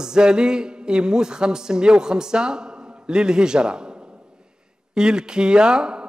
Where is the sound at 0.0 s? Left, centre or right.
Centre.